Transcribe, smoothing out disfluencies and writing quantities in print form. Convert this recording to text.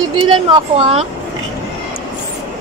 Tigilan mo ako, ha?